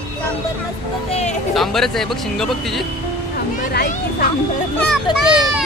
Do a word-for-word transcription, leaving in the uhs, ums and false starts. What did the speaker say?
सांबर नसतं ते. सांबरच आहे बघ, शिंग बघ तिची. सांबर आहे की सांबर नसतं ते.